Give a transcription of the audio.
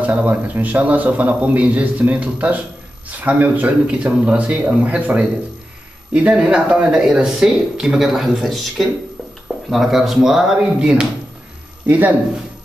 تعالى وبركاته. إن شاء الله سوف نقوم بإنجاز تمرين 13 صفحة 109 من الكتاب المدرسي المحيط في الرياضيات. إذا هنا عطانا دائرة C كما كتلاحظوا في هذا الشكل، حنا راه كنرسموها بيدينا. إذا.